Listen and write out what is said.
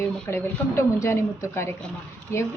ಮಕ್ಕಳೇ, welcome to ಮುಂಜಾನೆ ಮುತ್ತು ಕಾರ್ಯಕ್ರಮ. ಎವ್ರಿ.